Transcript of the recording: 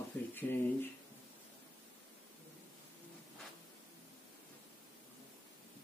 Change.